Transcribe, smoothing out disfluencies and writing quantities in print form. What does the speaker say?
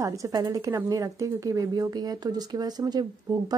शादी से पहले, लेकिन अब नहीं रखती क्योंकि बेबी हो गई है, तो जिसकी वजह से मुझे भूख।